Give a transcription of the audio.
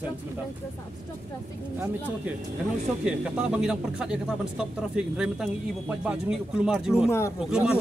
It's okay. No, it's okay. Kata ba ngi dang pyrkhat ïa kata ban stop traffic, hynrei mynta ngi i ba paidbah jong ngi u kulmar jingmut. U kulmar.